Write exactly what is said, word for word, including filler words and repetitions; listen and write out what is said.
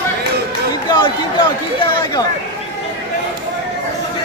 Keep going, keep going, keep that leg up.